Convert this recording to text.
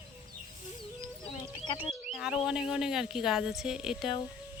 আরও অনেক অনেক আর কি গাছ আছে। এটাও।